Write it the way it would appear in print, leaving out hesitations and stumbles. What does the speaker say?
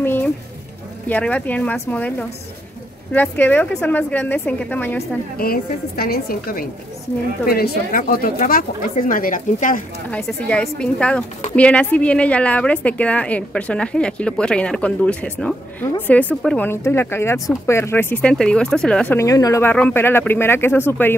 Y arriba tienen más modelos. Las que veo que son más grandes, ¿en qué tamaño están? Esas están en 120. 120. Pero es otro trabajo. Esa es madera pintada. Ah, ese sí ya es pintado. Miren, así viene, ya la abres, te queda el personaje y aquí lo puedes rellenar con dulces, ¿no? Se ve súper bonito y la calidad súper resistente. Digo, esto se lo das a un niño y no lo va a romper a la primera, que eso es súper